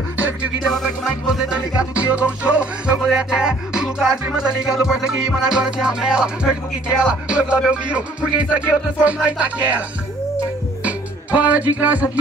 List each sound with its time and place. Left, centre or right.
1.3 s music: centre